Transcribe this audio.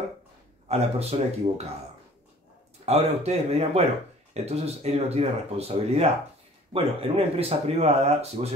A la persona equivocada. Ahora ustedes me dirán, bueno, entonces él no tiene responsabilidad. Bueno, en una empresa privada, si vos